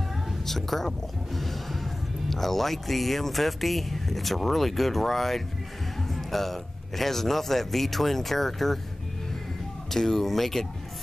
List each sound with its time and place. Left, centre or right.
0.5 s speech: centre
6.1 s music: centre
7.0 s speech: centre
9.9 s speech: centre